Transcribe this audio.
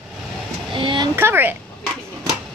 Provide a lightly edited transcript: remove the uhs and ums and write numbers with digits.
And cover it.